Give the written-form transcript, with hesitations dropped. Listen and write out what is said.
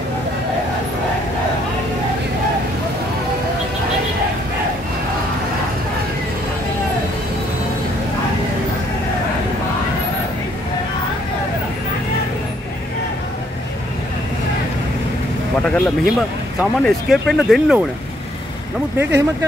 වට කරලා මෙහිම සාමාන්‍ය එස්කේප් වෙන්න දෙන්න ඕන. නමුත් මේක එහෙම.